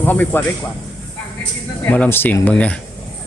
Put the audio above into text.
เขาไม่กวาดไม่กวาด หมอลำสิ่งเบิ่งเนี่ย